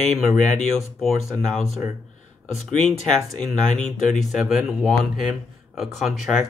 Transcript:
A radio sports announcer. A screen test in 1937 won him a contract.